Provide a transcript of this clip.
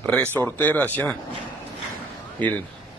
Resorteras ya. Miren.